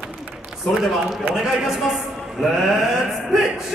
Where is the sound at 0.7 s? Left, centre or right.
Centre.